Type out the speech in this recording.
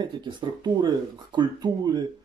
Структуры, к культуре.